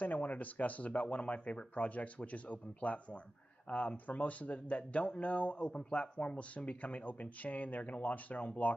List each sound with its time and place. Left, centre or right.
0.0 s speech: left